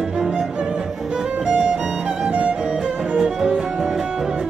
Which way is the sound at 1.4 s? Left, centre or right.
Right.